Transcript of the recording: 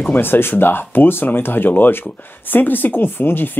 Começar a estudar posicionamento radiológico sempre se confunde e fica